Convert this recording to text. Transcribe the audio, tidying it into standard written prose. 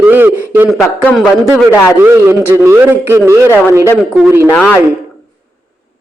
என் பக்கம் வந்துவிடாதே என்று நேருக்கு நேர் அவனிடம் கூறினாள்.